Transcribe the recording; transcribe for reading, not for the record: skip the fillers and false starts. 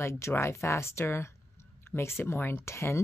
Like dry faster, makes it more intense.